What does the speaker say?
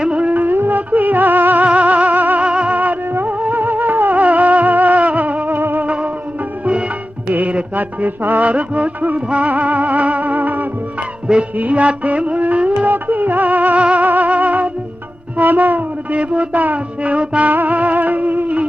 মূল্য কি আর? এর কাছে স্বর্গ সুধার বেশি আছে মূল্য কি আর? অমর দেবতা সেও তাই।